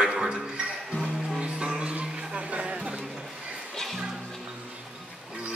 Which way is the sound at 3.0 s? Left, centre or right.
Centre.